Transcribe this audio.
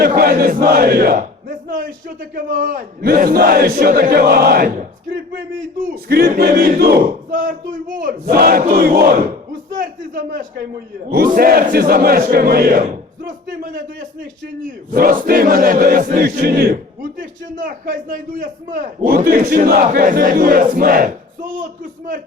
Нехай не знаю я. Не знаю, що таке вагання. Не знаю, що таке вагання. Скріпи мій дух. Скріпи мій дух. Загартуй волю. Загартуй волю. У серці замешкай моє. У серці замешкай моєму. Зрости мене до ясних чинів. Зрости мене до ясних чинів. У тих чинах хай знайду я смерть. У тих чинах хай знайду я смерть. Солодку смерть.